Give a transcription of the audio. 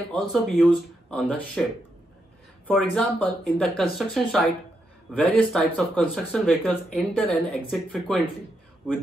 Also be used on the ship. For example, in the construction site, various types of construction vehicles enter and exit frequently. With